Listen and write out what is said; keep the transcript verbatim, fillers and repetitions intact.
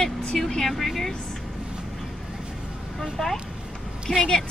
Two hamburgers. I'm sorry? Can I get